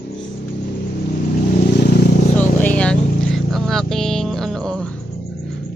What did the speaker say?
So, ayan. Ang aking ano oh.